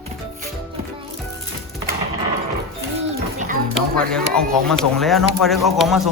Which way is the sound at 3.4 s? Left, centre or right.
Right.